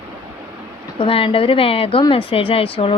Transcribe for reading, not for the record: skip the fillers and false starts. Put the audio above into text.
അപ്പോൾ വേണ്ടവർ വേഗം മെസ്സേജ് അയച്ചോളൂ.